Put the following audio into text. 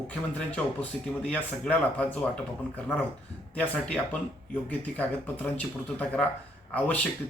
मुख्यमंत्र्यांच्या उपस्थितीमध्ये या सगळ्या लाभांचं वाटप आपण करणार आहोत. त्यासाठी आपण योग्य ती कागदपत्रांची पूर्तता करा, आवश्यक ती.